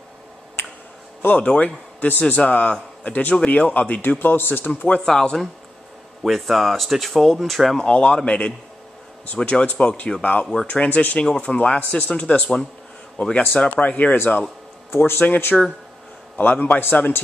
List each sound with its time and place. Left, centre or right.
1.4 s speech: left
2.0 s a man's voice: left
4.0 s a man's voice: left
4.6 s speech: left
5.0 s speech: centre
7.7 s speech: centre
10.4 s speech: centre
10.7 s a man's voice: left
11.2 s a man's voice: centre
14.9 s speech: left
15.5 s speech: centre
16.3 s a man's voice: left